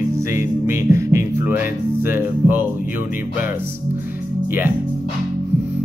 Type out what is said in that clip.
In me influence the whole universe. Yeah.